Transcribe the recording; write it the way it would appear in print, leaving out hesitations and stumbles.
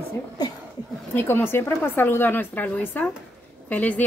Y como siempre, pues saludo a nuestra Luisa. Feliz día.